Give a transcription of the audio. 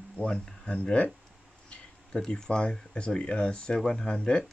135, sorry, 700.